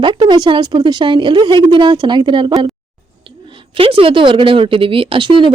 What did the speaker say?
Back to my channel Spoorthi Shine. ಎಲ್ಲರೂ ಹೇಗಿದ್ದೀರಾ? ಚೆನ್ನಾಗಿದ್ದೀರಾ ಅಲ್ವಾ ಫ್ರೆಂಡ್ಸ್? ಇವತ್ತು ಹೊರಗಡೆ ಹೊರಟಿದ್ದೀವಿ. ಅಶ್ವಿನಿ.